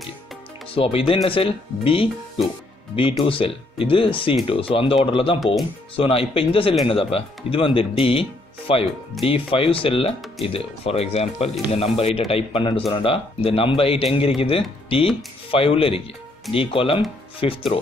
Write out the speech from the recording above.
So அப்போ இது என்ன செல்? B2, B2 செல். இது C2. So அந்த ஆர்டரில் தான் போகும். ஸோ நான் இப்போ இந்த செல் என்னது? அப்போ இது வந்து D5, D5 செல்லில் இது. ஃபார் எக்ஸாம்பிள் இந்த நம்பர் 8 டைப் பண்ணு சொன்னடா, இந்த நம்பர் 8 எங்கே இருக்குது? D5ல இருக்குது. D column 5th row.